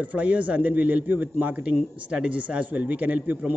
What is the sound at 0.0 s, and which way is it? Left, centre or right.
A man's voice, right.